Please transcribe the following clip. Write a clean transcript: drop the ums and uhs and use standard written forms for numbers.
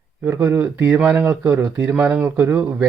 ഇവർക്കൊരു തീരുമാനങ്ങൾക്കൊരു.